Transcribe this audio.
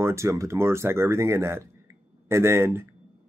I'm gonna put the motorcycle, everything in that. And then